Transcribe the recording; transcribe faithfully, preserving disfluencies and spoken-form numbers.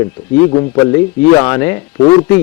ಈ ಗುಂಪಲ್ಲಿ ಈ ಆನೆ ಪೂರ್ತಿ.